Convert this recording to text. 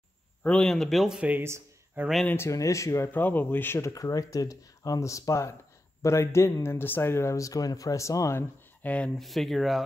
Early in the build phase, I ran into an issue I probably should have corrected on the spot, but I didn't and decided I was going to press on and figure out.